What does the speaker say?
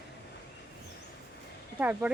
তারপরে।